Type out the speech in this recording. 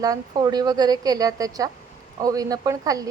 आणि फोडी वगैरे केल्या त्याच्या. ओवीनं पण खाल्ली.